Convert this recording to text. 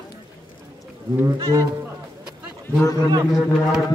गेंद को थ्रो करने के लिए तैयार।